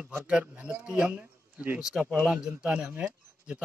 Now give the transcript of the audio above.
भरकर मेहनत की हमने, उसका परिणाम जनता ने हमें।